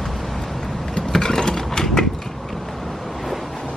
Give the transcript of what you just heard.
(no speech)